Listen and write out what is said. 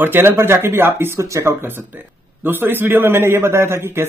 और चैनल पर जाके भी आप इसको चेकआउट कर सकते हैं। दोस्तों, इस वीडियो में मैंने ये बताया था कि कैसे